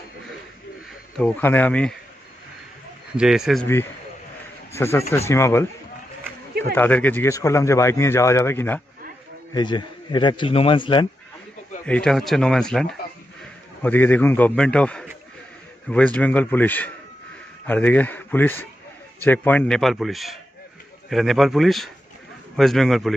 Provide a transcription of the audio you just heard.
তো ওখানে আমি যে এসএসবি সশস্ত্র সীমা বল, তো তাদেরকে জিজ্ঞেস করলাম যে বাইক নিয়ে যাওয়া যাবে কি না। এই যে এটা actually no man's land, এইটা হচ্ছে no man's land. ওদিকে দেখুন Government of West Bengal police, আর এদিকে police check point Nepal police. এটা Nepal police, West Bengal police.